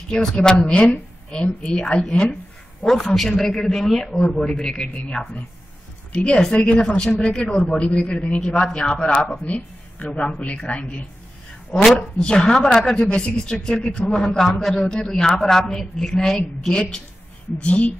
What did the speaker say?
ठीक है। उसके बाद मेन MAIN और फंक्शन ब्रैकेट देनी है और बॉडी ब्रैकेट देनी है आपने, ठीक है। इस तरीके से फंक्शन ब्रैकेट और बॉडी ब्रैकेट देने के बाद यहाँ पर आप अपने प्रोग्राम को लेकर आएंगे और यहाँ पर आकर जो बेसिक स्ट्रक्चर के थ्रू हम काम कर रहे होते हैं तो यहाँ पर आपने लिखना है गेट GET।